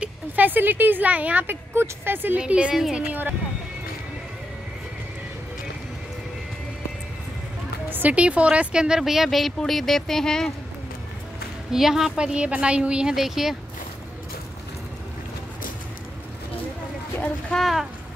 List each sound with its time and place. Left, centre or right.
0.0 s speech: right
2.4 s a woman's voice: centre
7.9 s speech: centre
11.7 s a woman's voice: centre
17.6 s speech: centre